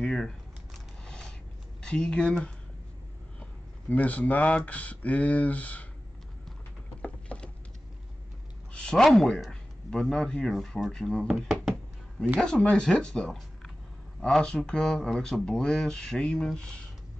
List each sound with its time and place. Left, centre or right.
0.0 s typing: centre
1.0 s a sound: centre
1.8 s speech: centre
3.9 s speech: centre
7.0 s a sound: centre
8.7 s speech: centre
12.4 s speech: centre